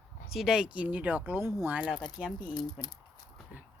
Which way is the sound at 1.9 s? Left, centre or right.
Left.